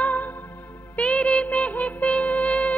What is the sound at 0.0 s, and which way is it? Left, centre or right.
Music, left.